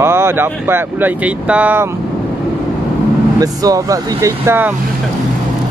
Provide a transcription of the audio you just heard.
Ah, dapat pula ikan hitam. Besar pula tu ikan hitam.